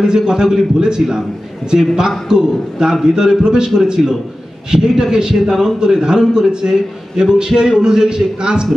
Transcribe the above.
আমি যে কথাগুলি বলেছিলাম, যে বাক্য তার ভিতরে প্রবেশ করেছিল, সেইটাকে সে তার অন্তরে ধারণ করেছে এবং সেই অনুযায়ী সে কাজ করে।